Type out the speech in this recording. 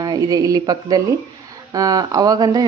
ಇದೆ ಇಲ್ಲಿ ಪಕ್ಕದಲ್ಲಿ. ಅವಾಗಂದರೆ.